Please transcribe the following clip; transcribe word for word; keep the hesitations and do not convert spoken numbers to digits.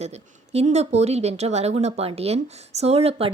இந்த போரில் வென்ற வரகுண பாண்டியன் சோழ படை.